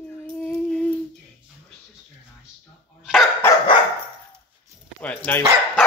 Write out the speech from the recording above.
What, now you...